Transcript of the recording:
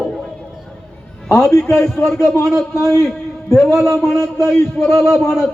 आम्ही काही स्वर्ग मानत नाही, देवाला मानत नाही, ईश्वराला मानत.